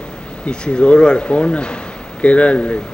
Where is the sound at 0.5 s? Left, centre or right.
Left.